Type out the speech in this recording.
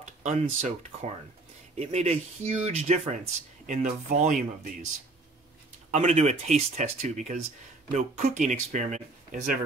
Unsoaked corn. It made a huge difference in the volume of these. I'm going to do a taste test too, because no cooking experiment is ever